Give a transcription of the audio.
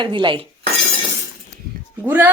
दिलाय गुर.